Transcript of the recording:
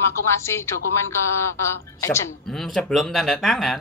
Aku ngasih dokumen ke agent. Sebelum tanda tangan.